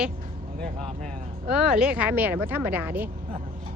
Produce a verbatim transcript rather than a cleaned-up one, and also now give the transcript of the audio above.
เลขาแม่นะ เออเลขาแม่น่ะบ่ธรรมดาเด้